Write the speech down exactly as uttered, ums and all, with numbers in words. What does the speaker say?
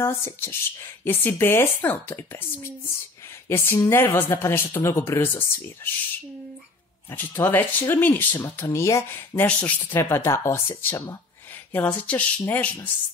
Osjećaš? Jesi besna u toj pesmici? Jesi nervozna pa nešto to mnogo brzo sviraš? Ne. Znači, to već eliminišemo, to nije nešto što treba da osjećamo. Jel osjećaš nežnost?